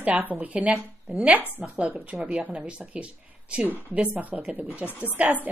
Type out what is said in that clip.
Daf, when we connect the next machloket between Rabbi Yochanan and Rish Lakish to this machloket that we just discussed.